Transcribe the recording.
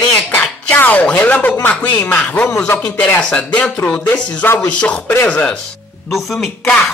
Tchau, Relâmpago McQueen, mas vamos ao que interessa. Dentro desses ovos surpresas do filme Carros.